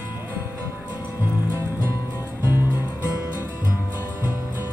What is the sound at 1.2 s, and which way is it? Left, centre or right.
Music, right.